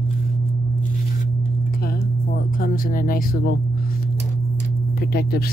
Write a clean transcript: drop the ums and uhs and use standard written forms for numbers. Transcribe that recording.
Okay, well, it comes in a nice little protective